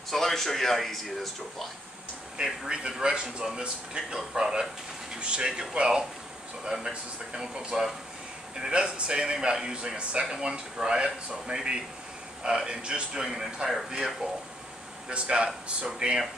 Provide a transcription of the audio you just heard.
So let me show you how easy it is to apply. Okay, if you read the directions on this particular product, you shake it well, so that mixes the chemicals up. And it doesn't say anything about using a second one to dry it, so maybe in just doing an entire vehicle, this got so damp.